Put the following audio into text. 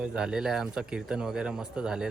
झालेलं आहे आमचं कीर्तन वगैरे मस्त झालेलं.